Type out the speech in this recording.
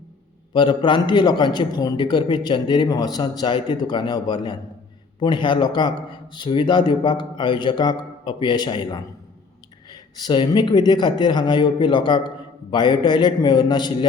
परप्रांतीय लोकांची भोंवडी करपी चंदेरी महोत्सवांत जायतीं दुकानां उबारल्यांत, पूण ह्या लोकांक सुविधा दिवपाक आयोजकांक अपयश आयलां. सैमीक विधी खातीर हांगा येवपी लोकांक बायोटॉयलॅट मेळनाशिल्ल्यान.